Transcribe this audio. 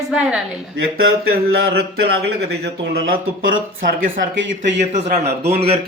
बाहेर आलेलं. एकदा त्यांना रक्त लागलं का त्याच्या तोंडाला, तो परत सारखे सारखे इथं येतच राहणार. दोन गरके.